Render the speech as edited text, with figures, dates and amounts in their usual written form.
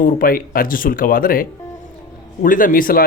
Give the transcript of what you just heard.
ರೂಪಾಯಿ ಅರ್ಜಿ ಶುಲ್ಕವಾದರೆ, ಉಳಿದ.